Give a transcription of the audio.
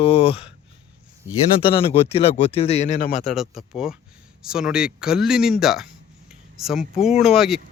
ಏನಂತ ನನಗೆ ಗೊತ್ತಿಲ್ಲ, ಗೊತ್ತಿಲ್ಲದೆ ಏನೇನೋ ಮಾತಾಡೋದು ತಪ್ಪು. ಸೊ ನೋಡಿ, ಕಲ್ಲಿನಿಂದ ಸಂಪೂರ್ಣವಾಗಿ.